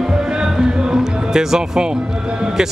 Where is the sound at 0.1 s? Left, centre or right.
Centre.